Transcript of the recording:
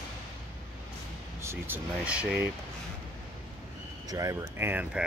Seats in nice shape. Driver and passenger.